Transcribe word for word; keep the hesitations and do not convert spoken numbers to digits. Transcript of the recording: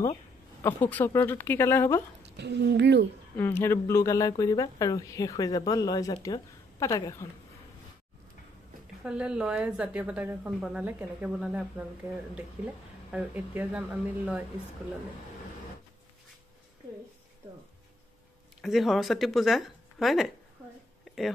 অশোক চক্ৰটোত কি কালাৰ হ'ব? ব্লু। সেইটো ব্লু কালাৰ কৰি দিবা আৰু শেষ হৈ যাব লয় জাতীয় পতাকাখন। এইফালে লয় জাতীয় পতাকাখন বনালে, কেনেকৈ বনালে আপোনালোকে দেখিলে। আৰু এতিয়া যাম আমি লয় স্কুললৈ। আজি সৰস্বতী পূজা হয় নাই? এই।